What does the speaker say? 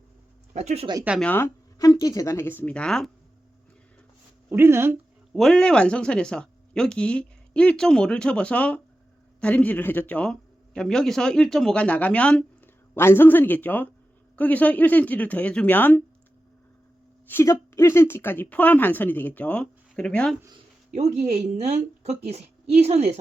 맞출 수가 있다면 함께 재단하겠습니다. 우리는 원래 완성선에서 여기 1.5를 접어서 다림질을 해줬죠. 그럼 여기서 1.5가 나가면 완성선이겠죠. 거기서 1cm를 더해주면 시접 1cm까지 포함한 선이 되겠죠. 그러면 여기에 있는 걷기 이 선에서.